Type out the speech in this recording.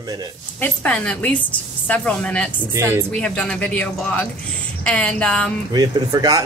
Minute. It's been at least several minutes since we have done a video blog, and we have been forgotten.